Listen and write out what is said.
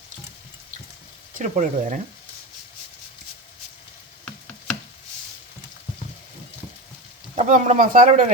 ഇച്ചിരി പൊടി ഇടുവാനേ. അപ്പോൾ നമ്മുടെ മസാല ഇവിടെ.